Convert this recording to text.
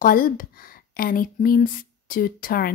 Qalb, and it means to turn.